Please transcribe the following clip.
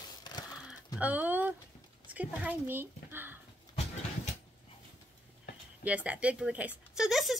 Oh, it's good behind me. Yes, that big blue case. So this is